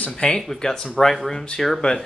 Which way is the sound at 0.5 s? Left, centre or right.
Centre.